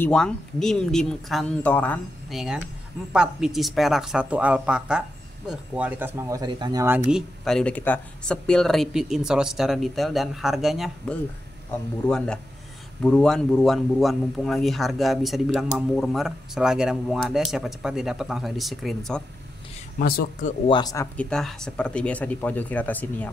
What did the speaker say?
Iwang dim-dim kantoran ya kan. 4 pieces perak, 1 alpaka. Kualitas mah gak usah ditanya lagi. Tadi udah kita spill review insole secara detail dan harganya, om buruan dah. Buruan, buruan, buruan, mumpung lagi harga bisa dibilang mamurmer. Selagi ada mumpung ada, siapa cepat dia dapat langsung di screenshot. Masuk ke WhatsApp kita seperti biasa di pojok kiri atas ini ya.